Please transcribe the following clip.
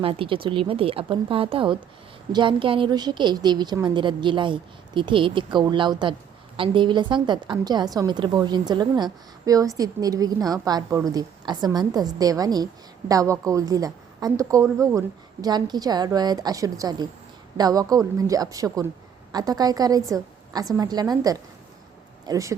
मातीच्या चुलीमध्ये आपण पाहत आहोत, जानकी आणि ऋषिकेश देवीच्या मंदिरात गेला आहे. तिथे ते कौल लावतात आणि देवीला सांगतात, आमच्या सौमित्र भाऊजींचं लग्न व्यवस्थित निर्विघ्न पार पडू दे. असं म्हणताच देवाने डावा कौल दिला आणि तो कौल बघून जानकीच्या डोळ्यात अश्रूच आले. डावा कौल म्हणजे अपशकून. आता काय करायचं असं म्हटल्यानंतर ऋषी.